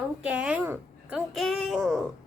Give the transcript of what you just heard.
ก้องแก๊งก้องแก๊ง